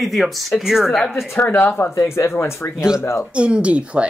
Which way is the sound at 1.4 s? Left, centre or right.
Left.